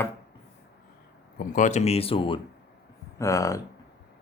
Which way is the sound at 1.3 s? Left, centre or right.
Left.